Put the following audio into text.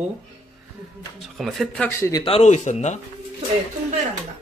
잠깐만, 세탁실이 따로 있었나? 네, 통베란다.